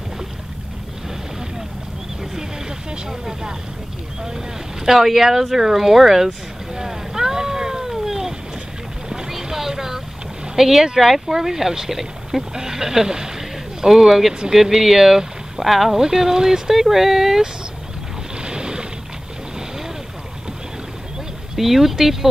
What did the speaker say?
See, there's a fish on their back. Oh yeah, those are remoras. Yeah. Oh, freeloader. Hey, can you guys drive for me? I'm just kidding. Oh, I'm getting some good video. Wow, look at all these stingrays. Beautiful.